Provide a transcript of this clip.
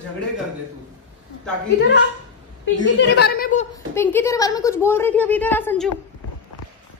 झगड़े कर दे तू ताकि इधर आ। पिंकी तेरे बारे में कुछ बोल रही थी अभी, इधर आ संजू।